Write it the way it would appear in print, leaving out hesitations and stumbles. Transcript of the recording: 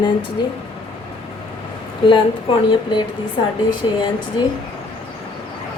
انچ جی۔ لینتھ پاؤنی ہے پلیٹ دی 6.5 انچ جی۔